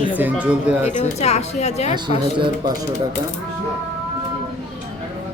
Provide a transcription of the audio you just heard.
Chain ঝুল দেওয়া আছে। এটা হচ্ছে 80,000। 80,500 টাকা।